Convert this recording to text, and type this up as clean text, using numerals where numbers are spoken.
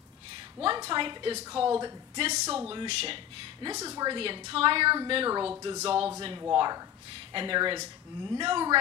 One type is called dissolution, and this is where the entire mineral dissolves in water, and there is no